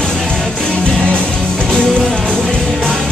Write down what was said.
Every day you run away.